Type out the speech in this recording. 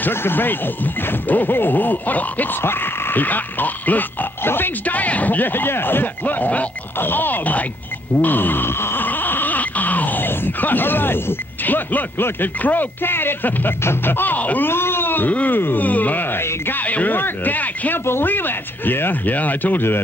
Took the bait. Ooh, ooh, ooh. Oh, it's... Look. The thing's dying. Yeah. Look. Oh, my. Ooh. All right. Look, look, look. It croaked. Dad, it... Oh. Ooh, my. It worked, Dad. I can't believe it. Yeah, I told you that.